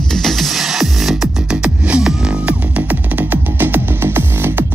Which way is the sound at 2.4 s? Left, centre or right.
Right.